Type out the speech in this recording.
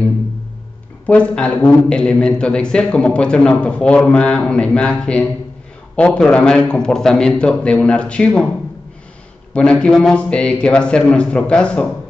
pues algún elemento de Excel, como puede ser una autoforma, una imagen o programar el comportamiento de un archivo. Bueno, aquí vemos que va a ser nuestro caso.